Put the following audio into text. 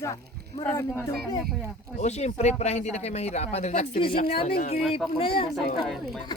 Maraming tubig. O siyempre, para hindi na kayo mahirapan. Relax, relax na Paggising namin, lang. gripo na yan.